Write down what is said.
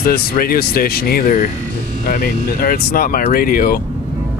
This radio station either. I mean, or it's not my radio.